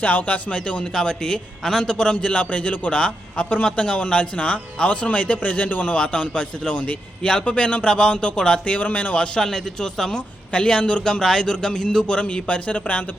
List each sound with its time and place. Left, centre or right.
0.0 s speech: left
0.3 s a man's voice: left
2.2 s speech: left
2.9 s a man's voice: left
4.1 s speech: left
6.0 s a man's voice: left
7.2 s speech: left
7.4 s a man's voice: left
8.8 s speech: left
9.1 s a man's voice: left
9.4 s speech: centre
10.5 s a man's voice: left
11.0 s a man's voice: left